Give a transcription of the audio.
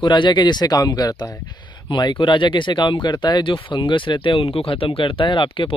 Mycorrhiza के जैसे काम करता है। माइकोराइजा कैसे काम करता है, जो फंगस रहते हैं उनको ख़त्म करता है और आपके